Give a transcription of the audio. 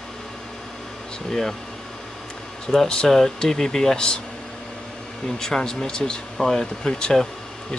So yeah, so that's DVB-S being transmitted via the Pluto.